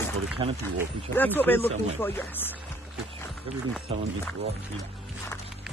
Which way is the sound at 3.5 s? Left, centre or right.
Centre.